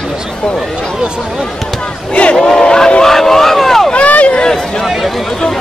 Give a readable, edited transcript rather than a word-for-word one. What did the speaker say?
Bien. ¡Vamos, vamos, vamos!